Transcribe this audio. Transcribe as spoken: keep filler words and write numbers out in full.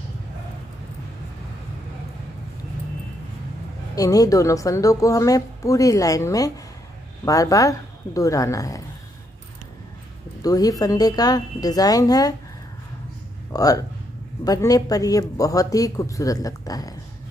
इन्हीं दोनों फंदों को हमें पूरी लाइन में बार बार दोहराना है। दो ही फंदे का डिज़ाइन है और बनने पर ये बहुत ही खूबसूरत लगता है।